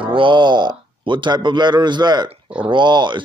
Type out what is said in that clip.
Ra. What type of letter is that? Ra.